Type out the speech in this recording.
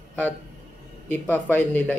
At ipa-file nila.